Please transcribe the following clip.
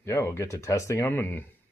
Yeah, we'll get to testing them and